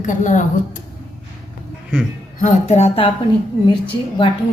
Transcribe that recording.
करणार आहोत. हां, तर आता आपण ही मिरची वाटून.